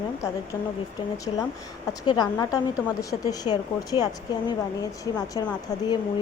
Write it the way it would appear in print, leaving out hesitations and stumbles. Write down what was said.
তাদের জন্য গিফট এনেছিলাম। আজকে রান্নাটা আমি তোমাদের সাথে শেয়ার করছি। আজকে আমি বানিয়েছি মাছের মাথা দিয়ে মুড়ি।